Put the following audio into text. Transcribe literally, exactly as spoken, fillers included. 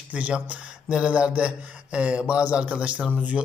Açıklayacağım. Nerelerde e, bazı arkadaşlarımız.